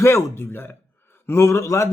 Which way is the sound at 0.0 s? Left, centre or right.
Left.